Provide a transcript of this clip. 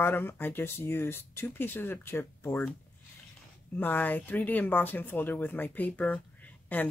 Bottom, I just used two pieces of chipboard, my 3D embossing folder with my paper, and